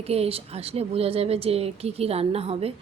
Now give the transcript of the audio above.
থেকে আসলে বোঝা যাবে যে কী কী রান্না হবে।